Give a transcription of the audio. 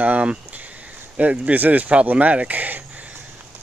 Because it is problematic.